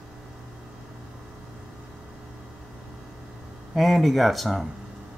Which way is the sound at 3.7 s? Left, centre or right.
Centre.